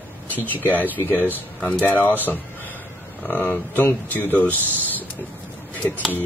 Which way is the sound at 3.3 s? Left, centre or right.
Left.